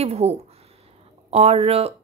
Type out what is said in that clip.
हो और।